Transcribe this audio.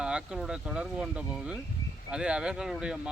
ஆக்களோட தொடர்பு கொண்ட போது அதை அவர்களுடைய.